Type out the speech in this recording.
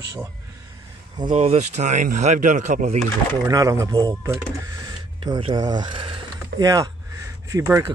So, although this time I've done a couple of these before, not on the Bolt, but yeah, if you break a